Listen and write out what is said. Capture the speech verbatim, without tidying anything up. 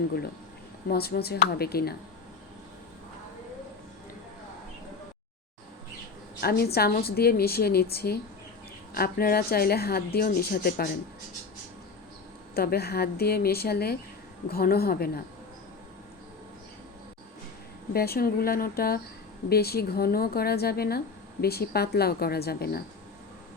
গুলো মচমচে হবে কি না। আমি চামচ দিয়ে মিশিয়ে নিচ্ছি, আপনারা চাইলে হাত দিয়েও মেশাতে পারেন, তবে হাত দিয়ে মেশালে ঘন হবে না। বেসন গুলানোটা বেশি ঘনও করা যাবে না, বেশি পাতলাও করা যাবে না।